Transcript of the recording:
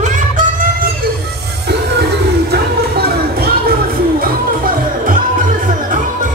इंद्रजिनी जंब पर.